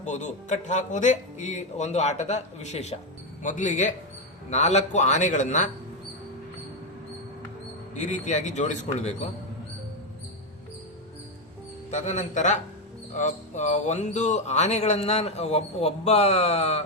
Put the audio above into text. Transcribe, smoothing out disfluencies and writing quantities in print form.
ಹಾಕ್ಬೋದು. ಕಟ್ ಹಾಕುವುದೇ ಈ ಒಂದು ಆಟದ ವಿಶೇಷ. ಮೊದಲಿಗೆ ನಾಲ್ಕು ಆನೆಗಳನ್ನ ಈ ರೀತಿಯಾಗಿ ಜೋಡಿಸ್ಕೊಳ್ಬೇಕು. ತದನಂತರ ಒಂದು ಆನೆಗಳನ್ನ ಒಬ್ಬ.